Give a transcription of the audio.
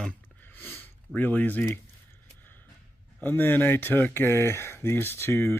Real easy. And then I took these two